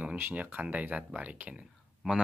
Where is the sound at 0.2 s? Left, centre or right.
Right.